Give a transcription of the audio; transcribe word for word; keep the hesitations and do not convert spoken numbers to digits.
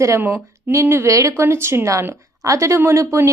నిన్ను వేడుకొనుచున్నాను. అతడు మునుపు.